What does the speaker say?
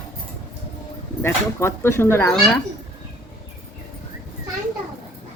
দেখো কত সুন্দর আবহাওয়া।